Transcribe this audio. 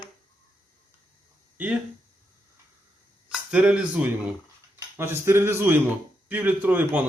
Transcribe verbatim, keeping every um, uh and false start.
І стерилізуємо. Значить, стерилізуємо півлітрові баночки.